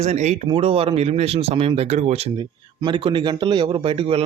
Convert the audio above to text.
Season 8 మూడో వారం elimination సమయం దగ్గరకు వచ్చింది. మరి కొన్ని గంటల్లో ఎవరు బయటకు.